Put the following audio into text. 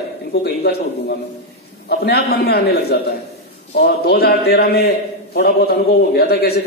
इनको कहीं का छोड़ दूंगा मैं, अपने आप मन में आने लग जाता है। और 2013 में थोड़ा बहुत अनुभव हो गया था कैसे।